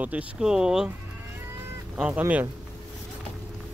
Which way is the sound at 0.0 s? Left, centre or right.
Centre.